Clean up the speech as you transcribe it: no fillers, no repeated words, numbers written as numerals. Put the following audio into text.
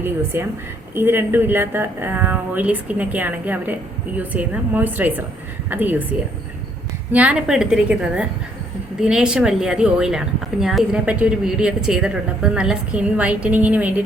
Use ചെയ്യാം. ഇത് രണ്ടും ഇല്ലാത്ത ഓയിലി സ്കിന്നൊക്കെ ആണെങ്കിൽ അവർ യൂസ് ചെയ്യുന്ന മോയ്സ്ചറൈസർ അത് യൂസ് ചെയ്യാം. ഞാനിപ്പോൾ എടുത്തിരിക്കുന്നത് ദിനേശ മല്യാദി ഓയിലാണ്. അപ്പോൾ ഞാൻ ഇതിനെപ്പറ്റി ഒരു വീഡിയോ ഒക്കെ ചെയ്തിട്ടുണ്ട്. അപ്പോൾ നല്ല സ്കിൻ വൈറ്റനിങ്ങിന് വേണ്ടി.